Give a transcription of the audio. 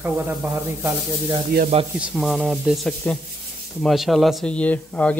हुआ था, बाहर निकाल के अभी रख दिया। बाकी सामान आप देख सकते हैं। तो माशाल्लाह से ये आ गया।